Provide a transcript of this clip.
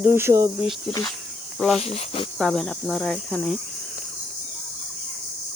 220-30 plus speed পাবেন আপনারা এখানে।